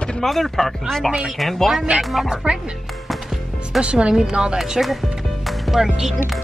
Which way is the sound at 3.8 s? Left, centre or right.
Right.